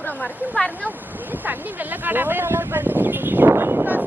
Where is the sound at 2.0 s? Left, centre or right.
Right.